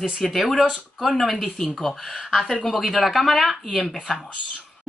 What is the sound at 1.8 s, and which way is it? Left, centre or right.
Speech, centre.